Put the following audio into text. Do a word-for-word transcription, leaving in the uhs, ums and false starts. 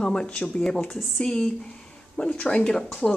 How much you'll be able to see. I'm gonna try and get up close.